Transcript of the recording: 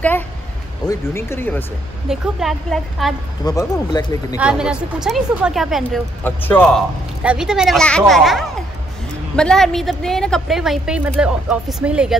क्या? ओए ट्यूनिंग करी है वैसे। देखो ब्लैक ब्लैक आज। तुम्हें पता था मैं ब्लैक लेके निकला हूं? आज मैंने आपसे पूछा नहीं सुबह क्या पहन रहे हो। अच्छा। तभी तो मैंने ब्लैक पहना। मतलब हरमीत अपने ना कपड़े वहीं पे ही मतलब ऑफिस में ही ले गया।